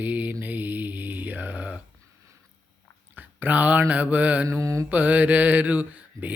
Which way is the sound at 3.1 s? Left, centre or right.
Right.